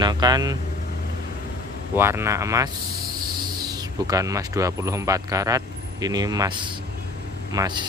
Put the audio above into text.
Menggunakan warna emas, bukan emas 24 karat, ini emas